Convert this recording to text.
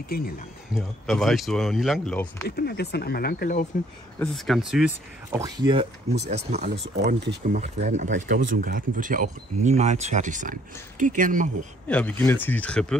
Gänge lang. Ja, da war ich sogar noch nie lang gelaufen. Ich bin da gestern einmal lang gelaufen. Das ist ganz süß. Auch hier muss erstmal alles ordentlich gemacht werden. Aber ich glaube, so ein Garten wird hier auch niemals fertig sein. Geh gerne mal hoch. Ja, wir gehen jetzt hier die Treppe.